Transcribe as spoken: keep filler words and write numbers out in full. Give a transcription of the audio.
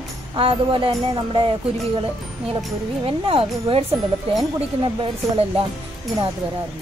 അതുപോലെ തന്നെ നമ്മുടെ കുരുവികൾ, നീലക്കുരുവി, എല്ലാ ബേഡ്സ് ഉണ്ടല്ലോ, തേൻ കുടിക്കുന്ന ബേഡ്സുകളെല്ലാം ഇതിനകത്ത് വരാറുണ്ട്.